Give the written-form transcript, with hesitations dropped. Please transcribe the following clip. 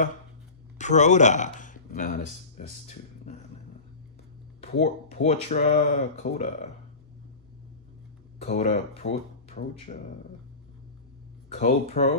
Prota. No, that's too. No. Portra Coda. Coda Protra. Co-Pro.